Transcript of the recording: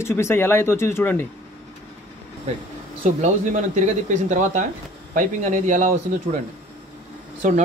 చూపిస్తే ఎలా అయితే వచ్చింది చూడండి. రైట్, సో బ్లౌజ్ని మనం తిరగదిప్పేసిన తర్వాత పైపింగ్ అనేది ఎలా వస్తుందో చూడండి. సో.